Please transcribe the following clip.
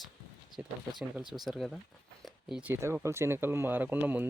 సీతాకోక చిలుకలు చూసారు కదా. ఈ సీతాకోకలు చిలుకలు మారకుండా ముందు.